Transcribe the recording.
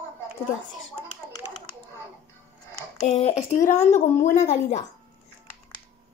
¿Tú qué haces? Estoy grabando con buena calidad.